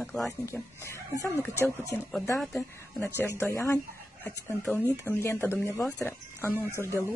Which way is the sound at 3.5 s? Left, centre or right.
Left.